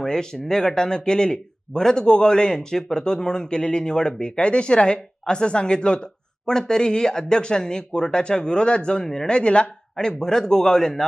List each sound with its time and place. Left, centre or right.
0.0 s speech: centre